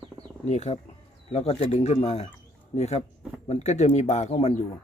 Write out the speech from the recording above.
นี่ครับเราก็จะดึงขึ้นมา นี่ครับ มันก็จะมีบ่าของมันอยู่